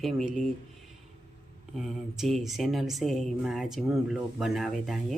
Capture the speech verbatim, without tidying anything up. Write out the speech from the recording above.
Family જે channel છે એમાં આજે હું બ્લોગ બનાવે દાએ.